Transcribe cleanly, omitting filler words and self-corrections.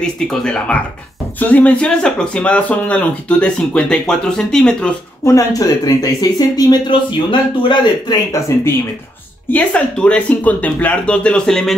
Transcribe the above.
De la marca. Sus dimensiones aproximadas son una longitud de 54 centímetros, un ancho de 36 centímetros y una altura de 30 centímetros. Y esa altura es sin contemplar dos de los elementos